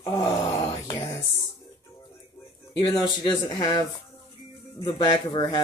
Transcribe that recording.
Oh, yes. Even though she doesn't have the back of her head.